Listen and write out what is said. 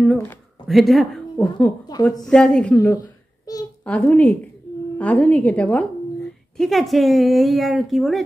এটা অত্যাধিক আধুনিক, আধুনিক এটা বল। ঠিক আছে, এই আর কি বলে।